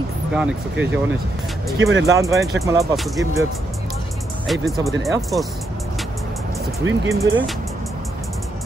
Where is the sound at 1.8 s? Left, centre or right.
Right.